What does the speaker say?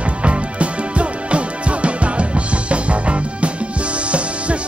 Don't go talk about it. Shush.